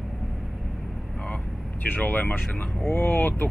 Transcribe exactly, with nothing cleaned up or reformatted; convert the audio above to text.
О, тяжелая машина. О,